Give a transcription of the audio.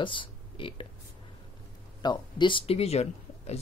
8. Now this division